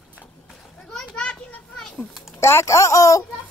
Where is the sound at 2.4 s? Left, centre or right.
Left.